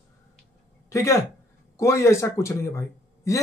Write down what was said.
ठीक है, कोई ऐसा कुछ नहीं है भाई। ये।